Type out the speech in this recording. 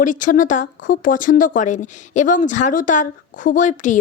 পরিচ্ছন্নতা খুব পছন্দ করেন এবং ঝাড়ু তার খুবই প্রিয়।